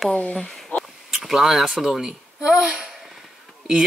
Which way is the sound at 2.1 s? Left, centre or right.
Centre.